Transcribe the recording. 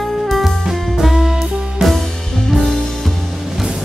(no speech)